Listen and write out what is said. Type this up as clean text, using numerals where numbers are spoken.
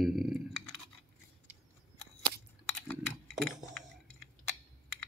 Naku.